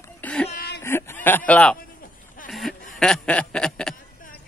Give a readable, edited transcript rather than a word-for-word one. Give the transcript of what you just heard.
Lá, ó.